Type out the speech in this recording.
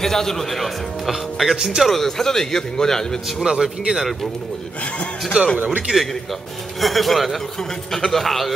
해자즈로 내려왔어요. 아, 그러니까 진짜로 사전에 얘기가 된 거냐 아니면 지고 나서의 핑계냐를 물어보는 거지. 진짜로 그냥 우리끼리 얘기니까. 그건 아니야? 노코멘트.